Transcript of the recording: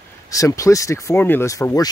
Simplistic formulas for worship.